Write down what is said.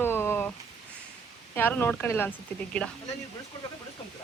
ಯಾರು ನೋಡ್ಕೊಂಡಿಲ್ಲ ಅನ್ಸುತ್ತೆ ಇಲ್ಲಿ ಗಿಡ.